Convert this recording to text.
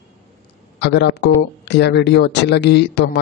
अगर आपको यह वीडियो अच्छी लगी तो हमारे।